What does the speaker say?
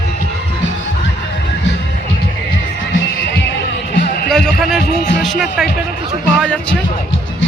Guys, ওখানে room freshener টাইপেরও কিছু পাওয়া যাচ্ছে।